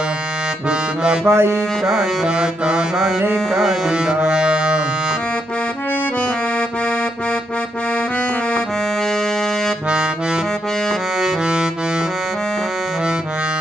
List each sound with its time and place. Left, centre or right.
0.7 s accordion: centre
1.2 s music: right
1.8 s music: centre
2.4 s music: centre
3.3 s music: centre
3.9 s music: centre